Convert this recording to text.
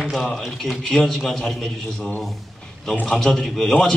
이렇게 귀한 시간 자리 내주셔서 너무 감사드리고요. 영화.